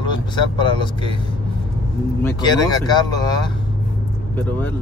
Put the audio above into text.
Saludo especial para los que me quieren a Carlos, ¿verdad? Pero él.